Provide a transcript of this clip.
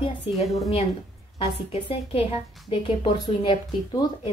Sigue durmiendo, así que se queja de que por su ineptitud.